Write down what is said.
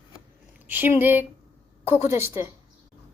Şimdi koku testi.